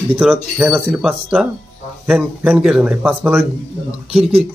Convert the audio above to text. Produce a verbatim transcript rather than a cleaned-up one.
ভিতৰত ফেন আছিল পাঁচটা, ফেন ফেন কেইটা নাই, পাছফালৰ খিৰিকীৰ।